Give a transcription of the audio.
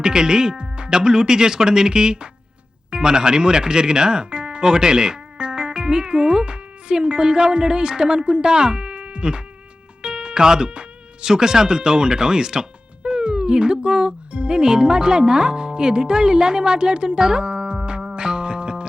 ఇంటికెళ్ళి డబ్బు లూటీ చేసుకోవడం దేనికి? మన హనీమూన్ ఎక్కడ జరిగినా ఒకటేలే. మీకు సింపుల్ గా ఉండడం ఇష్టం అనుకుంటా. కాదు, సుఖశాంతులతో ఉండటం ఇష్టం. ఎందుకు? నేను ఏది మాట్లాడినా ఎదుటోళ్ళు ఇలానే మాట్లాడుతుంటారు.